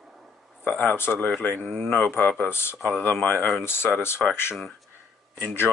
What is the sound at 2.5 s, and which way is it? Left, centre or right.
Speech, left.